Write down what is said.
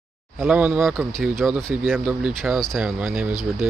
Hello and welcome to Joe Duffy BMW Charlestown. My name is Radu.